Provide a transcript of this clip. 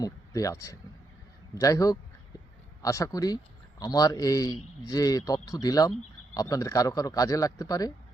মধ্যে আছেন। যাই হোক, আশা করি আমার এই যে তথ্য দিলাম আপনাদের কারো কারো কাজে লাগতে পারে।